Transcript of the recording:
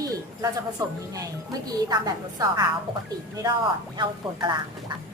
เราจะผสมยังไง เมื่อกี้ตามแบบทดสอบขาวปกติไม่รอดเอาโทนกลางมาตัด